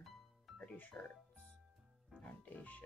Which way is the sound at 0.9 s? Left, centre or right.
Centre.